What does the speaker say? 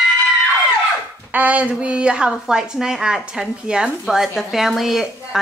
And we have a flight tonight at 10 p.m., but the family